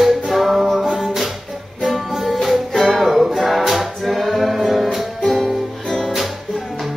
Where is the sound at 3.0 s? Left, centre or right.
Centre.